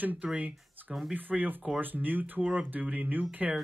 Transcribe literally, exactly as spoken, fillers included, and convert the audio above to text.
Three. It's gonna be free, of course. New tour of duty, new character.